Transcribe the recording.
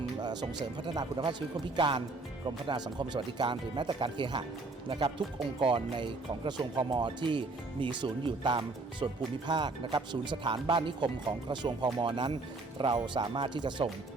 ส่งเสริมพัฒนาคุณภาพชีวิตคนพิการ กรมพัฒนาสังคมสวัสดิการ หรือแม้แต่การเคหะนะครับทุกองค์กรในของกระทรวงพมที่มีศูนย์อยู่ตามส่วนภูมิภาคนะครับศูนย์สถานบ้านนิคมของกระทรวงพมนั้น เราสามารถที่จะส่ง